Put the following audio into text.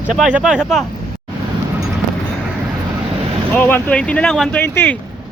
Isa pa, isa pa, isa pa. Oh, 120 na lang, 120.